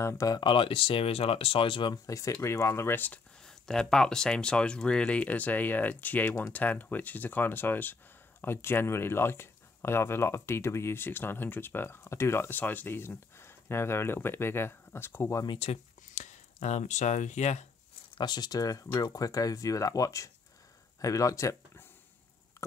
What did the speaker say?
But I like this series. I like the size of them. They fit really well on the wrist. They're about the same size really as a GA110, which is the kind of size I generally like. I have a lot of DW6900s, but I do like the size of these, and you know, if they're a little bit bigger, that's cool by me too. So yeah, that's just a real quick overview of that watch. Hope you liked it.